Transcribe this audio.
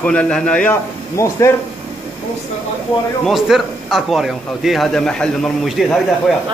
خونا لهنايا Monster Aquarium. Monster Aquarium خوتي، هذا محل normalement جديد هكذا خويا.